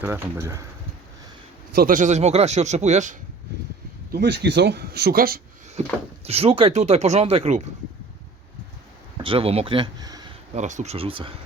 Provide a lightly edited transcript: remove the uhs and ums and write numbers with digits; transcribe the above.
Telefon będzie. Co, też jesteś mokra? Się otrzepujesz? Tu myszki są. Szukasz? Szukaj tutaj, porządek rób. Drzewo moknie. Zaraz tu przerzucę.